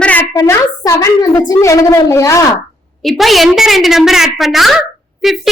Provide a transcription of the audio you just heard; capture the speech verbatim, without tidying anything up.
Add பண்ணா seven வந்துச்சுன்னு எழுதணும் இல்லையா? இப்போ எந்த ரெண்டு நம்பர் ஆட் பண்ணா?